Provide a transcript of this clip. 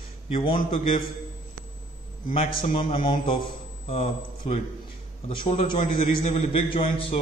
You want to give maximum amount of fluid. The shoulder joint is a reasonably big joint, so